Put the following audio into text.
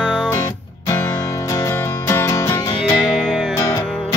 Yeah.